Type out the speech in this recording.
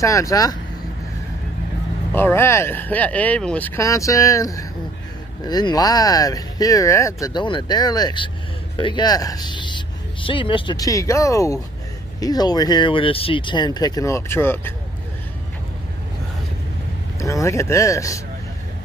Times, huh? All right, we got Abe in Wisconsin, in live here at the Donut Derelicts. We got, see Mr. T go. He's over here with his C10 picking up truck. Now look at this.